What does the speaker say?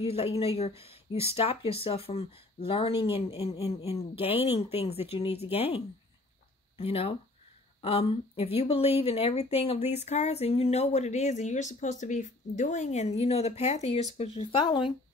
You stop yourself from learning and gaining things that you need to gain. You know, if you believe in everything of these cards and you know what it is that you're supposed to be doing and you know the path that you're supposed to be following.